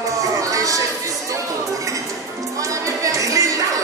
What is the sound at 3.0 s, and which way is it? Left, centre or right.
Music, right.